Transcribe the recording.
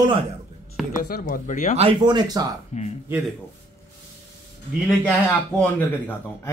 16,000 रुपए। ठीक है सर, बहुत बढ़िया। आईफोन XR, ये देखो डीले क्या है, आपको ऑन करके दिखाता हूँ।